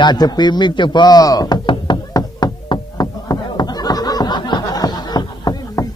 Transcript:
Adepi mik coba.